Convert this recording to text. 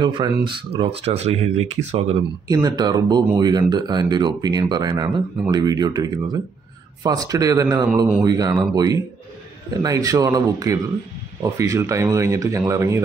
Hello friends, rock star ശ്രീഹരിയിലേക്ക് സ്വാഗതം. ഇന്ന് turbo movie കണ്ട് അതിന്റെ ഒരു ഒപ്പീനിയൻ പറയാനാണ് നമ്മൾ ഈ വീഡിയോ ഇട്ടിരിക്കുന്നത്. ഫസ്റ്റ് ഡേ തന്നെ നമ്മൾ മൂവി കാണാൻ പോയി. നൈറ്റ് ഷോ ആണ് ബുക്ക് ചെയ്തത്. ഒഫീഷ്യൽ ടൈം കഴിഞ്ഞിട്ട് ഞങ്ങൾ ഇറങ്ങി.